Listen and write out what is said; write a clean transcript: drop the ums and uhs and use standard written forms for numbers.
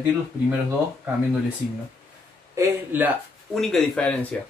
Los primeros dos cambiándole signo. Es la única diferencia.